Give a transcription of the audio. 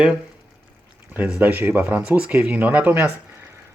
To jest, zdaje się, chyba francuskie wino, natomiast